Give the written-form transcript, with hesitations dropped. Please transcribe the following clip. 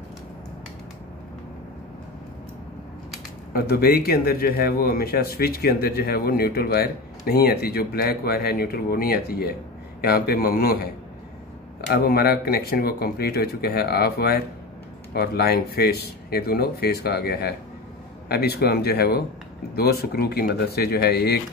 और दुबई के अंदर जो है वो हमेशा स्विच के अंदर जो है वो न्यूट्रल वायर नहीं आती, जो ब्लैक वायर है न्यूट्रल वो नहीं आती है, यहाँ पे ममनू है। अब हमारा कनेक्शन वो कंप्लीट हो चुका है, ऑफ वायर और लाइन फेस, ये दोनों फेस का आ गया है। अब इसको हम जो है वो दो स्क्रू की मदद से जो है एक।